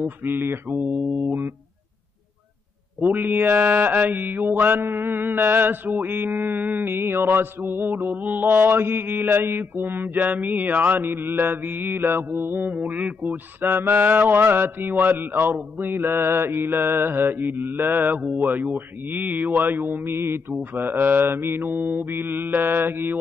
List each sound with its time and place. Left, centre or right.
0.0 s mantra: right
3.2 s mantra: right